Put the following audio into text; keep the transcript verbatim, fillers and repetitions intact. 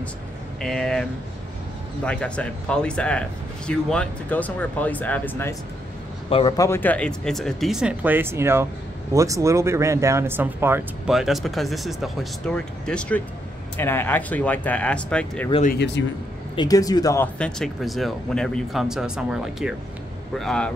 And like I said, Paulista Avenue. If you want to go somewhere, Paulista Avenue is nice. But Republica, it's, it's a decent place, you know, looks a little bit ran down in some parts, but that's because this is the historic district, and I actually like that aspect. It really gives you, it gives you the authentic Brazil whenever you come to somewhere like here. Uh,